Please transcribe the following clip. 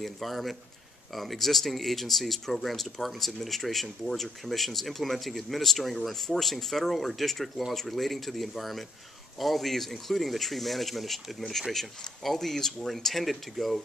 The environment, existing agencies, programs, departments, administration, boards, or commissions implementing, administering, or enforcing federal or district laws relating to the environment. All these, including the Tree Management Administration, all these were intended to go